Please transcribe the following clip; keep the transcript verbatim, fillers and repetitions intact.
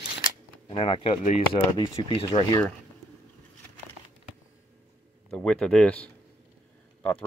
And then I cut these, uh, these two pieces right here, the width of this, about three.